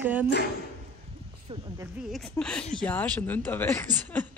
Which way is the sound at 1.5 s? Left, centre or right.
Centre.